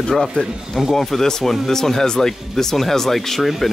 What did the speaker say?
Dropped it. I'm going for this one. This one has like shrimp in it.